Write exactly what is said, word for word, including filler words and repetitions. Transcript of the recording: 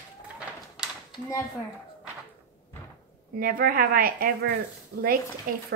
Never. Never have I ever licked a frog.